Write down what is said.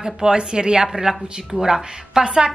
Che poi si riapre la cucitura. Passa.